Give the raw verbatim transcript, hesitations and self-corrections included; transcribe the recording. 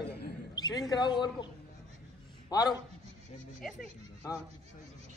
Swing कराओ ball को, मारो। हाँ।